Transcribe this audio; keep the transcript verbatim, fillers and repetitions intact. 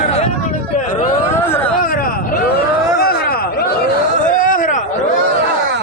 வேலவனுக்கு அரோகரா, அரோகரா, அரோகரா.